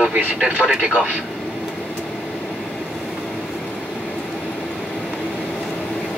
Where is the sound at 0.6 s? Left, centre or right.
Centre.